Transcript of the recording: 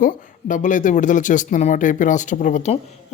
డబ్బులు అయితే విడుదల చేస్తుందన్నమాట ఏపీ రాష్ట్ర ప్రభుత్వం.